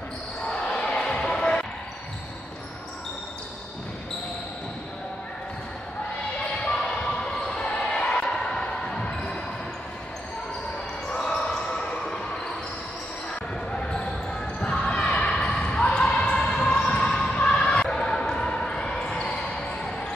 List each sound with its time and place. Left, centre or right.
0.5 s basketball bounce: centre
6.7 s basketball bounce: centre
11.1 s basketball bounce: centre
13.7 s basketball bounce: centre
14.6 s a sound: centre
15.5 s basketball bounce: left